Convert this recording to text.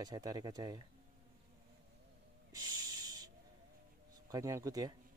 Saya tarik aja ya. Suka nyangkut ya.